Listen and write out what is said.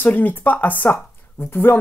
Se limite pas à ça. Vous pouvez en